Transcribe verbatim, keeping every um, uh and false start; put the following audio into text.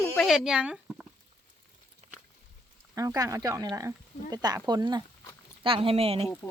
มึงไปเห็ดหยัง เอากางเอาจอกนี่ละไปตากพ้นน่ะ กางให้แม่นี่